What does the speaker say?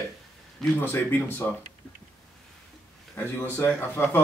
You was gonna say beat him soft. As you gonna say? I felt.